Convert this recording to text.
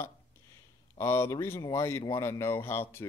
The reason why you'd want to know how to